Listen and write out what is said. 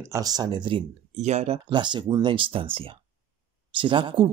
Al Sanedrín, ya era la segunda instancia. ¿Será